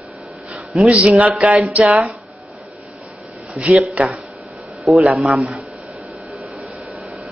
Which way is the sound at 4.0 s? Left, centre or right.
Right.